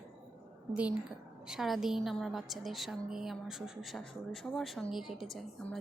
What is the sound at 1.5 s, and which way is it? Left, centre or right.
A woman's voice, centre.